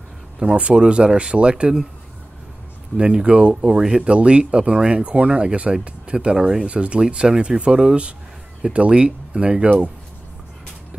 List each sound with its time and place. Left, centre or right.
0.4 s speech: right
3.0 s speech: right
3.7 s speech: centre